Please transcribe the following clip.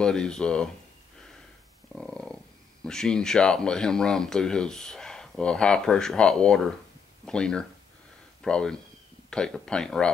Buddy's machine shop and let him run through his high pressure hot water cleaner. Probably take the paint right.